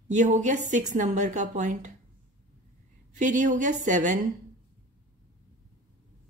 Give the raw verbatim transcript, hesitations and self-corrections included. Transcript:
ये हो गया सिक्स नंबर का पॉइंट। फिर ये हो गया सेवन।